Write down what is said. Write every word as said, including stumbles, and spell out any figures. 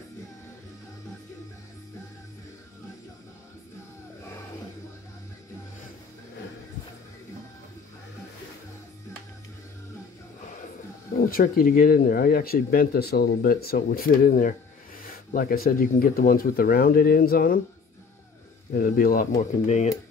A little tricky to get in there. I actually bent this a little bit so it would fit in there. Like I said, you can get the ones with the rounded ends on them, and it'll be a lot more convenient.